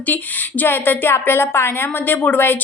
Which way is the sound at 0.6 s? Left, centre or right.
Left.